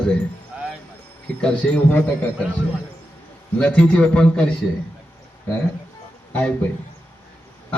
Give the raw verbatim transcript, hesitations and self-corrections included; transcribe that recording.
છે કે કરશે, એ સો ટકા કરશે, નથી થયો પણ કરશે. હે આય ભાઈ.